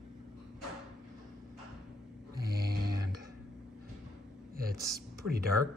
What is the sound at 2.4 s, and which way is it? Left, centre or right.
Snoring, right.